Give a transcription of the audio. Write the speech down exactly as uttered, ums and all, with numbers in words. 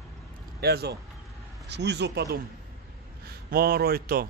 Ez a súlyzópadom, van rajta.